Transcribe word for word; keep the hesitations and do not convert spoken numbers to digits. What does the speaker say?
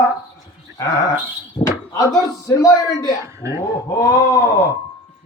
ఆ, others cinema ఏంటి? ఓహో.